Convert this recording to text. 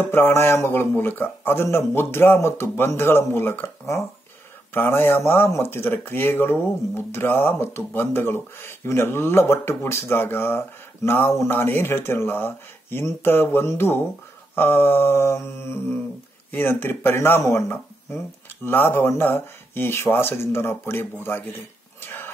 ಪ್ರಾಣಾಯಾಮಗಳ ಮೂಲಕ, ಅದನ್ನು ಮುದ್ರಾ ಮತ್ತು ಬಂಧಗಳ ಮೂಲಕ, ಪ್ರಾಣಾಯಾಮ ಮತ್ತಿತರ ಕ್ರಿಯೆಗಳು, ಮುದ್ರಾ ಮತ್ತು ಬಂಧಗಳು ಇವನ್ನೆಲ್ಲ ಒಟ್ಟುಗೂಡಿಸಿದಾಗ ನಾನೇನು ಹೇಳ್ತೇನಲ್ಲ, ಇಂಥ ಒಂದು ಏನಂತೀರಿ ಪರಿಣಾಮವನ್ನು, ಲಾಭವನ್ನು ಈ ಶ್ವಾಸದಿಂದ ನಾವು ಪಡೆಯಬಹುದಾಗಿದೆ.